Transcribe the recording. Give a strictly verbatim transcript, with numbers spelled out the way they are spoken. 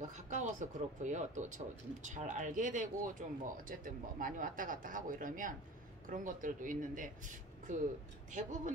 가까워서 그렇고요. 또 저 좀 잘 알게 되고 좀 뭐 어쨌든 뭐 많이 왔다 갔다 하고 이러면 그런 것들도 있는데 그 대부분.